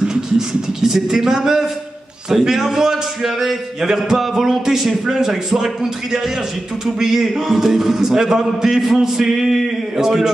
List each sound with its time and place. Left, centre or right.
0.1 s a man's voice: centre